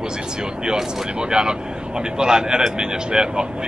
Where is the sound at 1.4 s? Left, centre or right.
Centre.